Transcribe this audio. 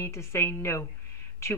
Need to say no to.